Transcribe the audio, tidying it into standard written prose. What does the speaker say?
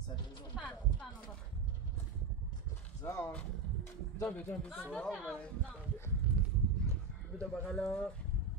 جان. جان بیا، جان بیا. بده بغلا.